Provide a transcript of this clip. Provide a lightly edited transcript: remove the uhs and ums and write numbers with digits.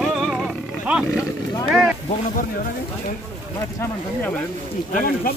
बोक्नु पर्ने हो र माथि सामान छ नि।